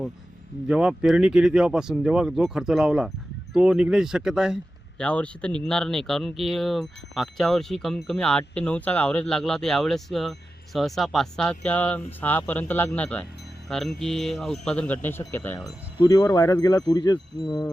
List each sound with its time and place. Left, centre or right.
0.7 s speech: centre